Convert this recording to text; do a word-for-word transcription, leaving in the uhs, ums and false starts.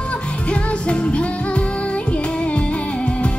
他身旁。